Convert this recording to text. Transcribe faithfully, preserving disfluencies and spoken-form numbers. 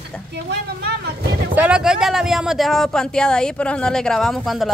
Qué bueno, mamá. Qué Solo que hoy ya la habíamos dejado panteada ahí, pero no le grabamos cuando la